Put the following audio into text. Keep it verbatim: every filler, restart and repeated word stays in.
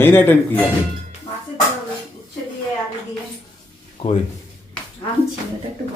Main item কি আছে? মাছের ঝোল, উচ্ছে দিয়ে আলু দিয়ে। কই? আনছি, এটা একটু।